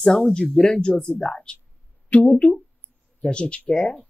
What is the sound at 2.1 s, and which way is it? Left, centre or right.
Speech, left.